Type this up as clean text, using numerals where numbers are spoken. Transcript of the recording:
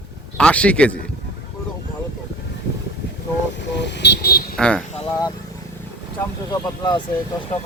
80 KG. গরুটা খুব ভালো তো, চোট টোট, কালার, চামচা পাতলা আছে, চশটা।